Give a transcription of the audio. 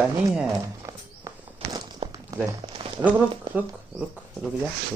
नहीं है। ले रुक रुक रुक रुक रुक जा।